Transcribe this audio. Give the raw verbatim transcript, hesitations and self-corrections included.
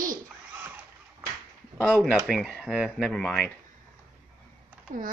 Oh, nothing. Uh, never mind.